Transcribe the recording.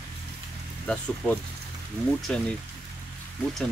Da su pod mučeničkom.